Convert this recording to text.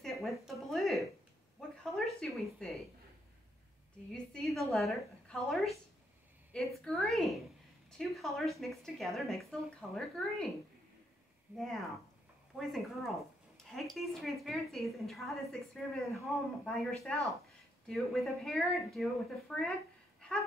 It with the blue. What colors do we see? Do you see the letter colors? It's green. Two colors mixed together makes the color green. Now, boys and girls, take these transparencies and try this experiment at home by yourself. Do it with a parent, do it with a friend. Have